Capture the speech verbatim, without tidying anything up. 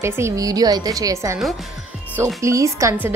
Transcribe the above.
చెప్పేసి ఈ వీడియో అయితే చేశాను. So please consider.